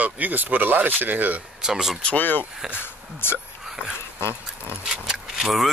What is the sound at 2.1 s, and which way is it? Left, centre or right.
Speech, left.